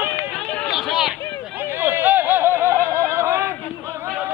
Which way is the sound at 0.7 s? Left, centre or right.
Centre.